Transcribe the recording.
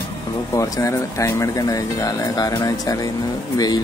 അപ്പോൾ കുറച്ച് നേരം ടൈം എടുക്കേണ്ടതായിരിക്കും. കാരണം വെച്ചാൽ ഇന്ന് വെയിൽ.